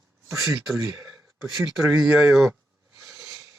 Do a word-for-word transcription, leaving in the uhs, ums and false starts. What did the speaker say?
По фільтрові. По фільтрові я його.